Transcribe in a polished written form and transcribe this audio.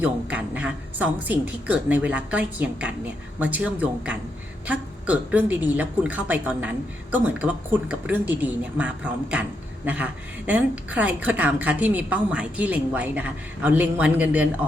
โยงกันนะคะสองสิ่งที่เกิดในเวลาใกล้เคียงกันเนี่ยมาเชื่อมโยงกัน ถ้าเกิดเรื่องดีๆ แล้วคุณเข้าไปตอนนั้น ก็เหมือนกับว่าคุณกับเรื่องดีๆเนี่ยมาพร้อมกันนะคะดังนั้นใครก็ตามคะที่มีเป้าหมายที่เล็งไว้นะคะ เอาเล็งวันเงินเดือนอ